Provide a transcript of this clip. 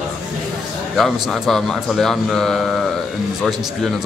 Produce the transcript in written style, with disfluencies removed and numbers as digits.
Ja, wir müssen einfach lernen, in solchen Spielen, in